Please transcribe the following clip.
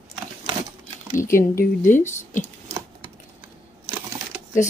You can do this. This